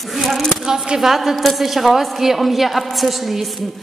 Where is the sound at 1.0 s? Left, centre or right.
Centre.